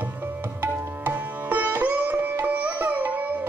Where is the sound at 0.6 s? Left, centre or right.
Right.